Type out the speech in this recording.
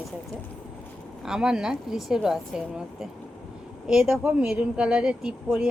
এসেছে, আমার না ক্রিসেরও আছে এর মধ্যে। এই দেখো মেরুন কালারের টিপ পরিয়ে।